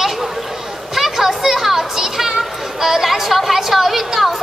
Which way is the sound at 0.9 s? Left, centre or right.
Centre.